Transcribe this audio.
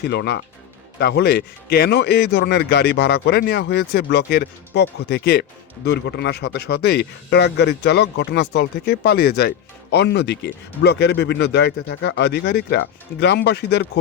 ছিল না। তাহলে কেন এই ধরনের গাড়ি ভাড়া করে নেওয়া হয়েছে ব্লকের পক্ষ থেকে? দুর্ঘটনার সাথে সাথেই ট্রাক গাড়ির চালক ঘটনাস্থল থেকে পালিয়ে যায়। অন্যদিকে ব্লকের বিভিন্ন দায়িত্বে থাকা আধিকারিকরা গ্রামবাসীদের।